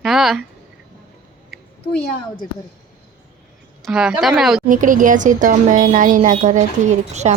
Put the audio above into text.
હા. તું અહીંયા આવજે ઘરે. હા, તમે આવો. નીકળી ગયા છીએ તો અમે નાનીના ઘરેથી રિક્ષા.